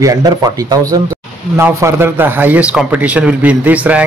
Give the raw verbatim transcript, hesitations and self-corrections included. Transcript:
Under forty thousand. Now further, the highest competition will be in this rank.